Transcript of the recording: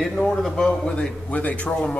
Didn't order the boat with a trolling